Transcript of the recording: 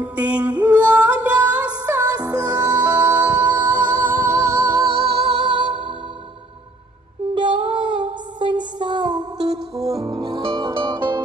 Tình ngõ đã xa xưa, đã xanh sao từ thuở nào.